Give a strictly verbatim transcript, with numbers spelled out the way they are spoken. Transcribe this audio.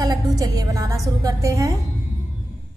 लड्डू चलिए बनाना शुरू करते हैं।